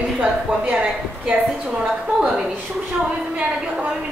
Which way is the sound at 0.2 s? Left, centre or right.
Right.